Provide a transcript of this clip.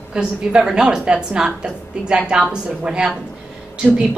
Because if you've ever noticed, that's the exact opposite of what happens. Two people.